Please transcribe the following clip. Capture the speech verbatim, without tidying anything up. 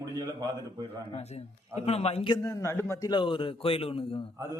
முடிஞ்சளவு பார்த்துட்டு போயிடுறாங்க. ஆ, சரி. இப்போ நம்ம இங்கேருந்து நடு மத்தியில ஒரு கோயில் ஒன்று இருக்கு. அது.